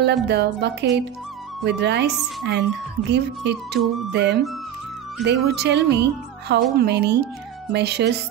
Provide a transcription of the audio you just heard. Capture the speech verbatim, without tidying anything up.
Fill up the bucket with rice and give it to them. They would tell me how many measures.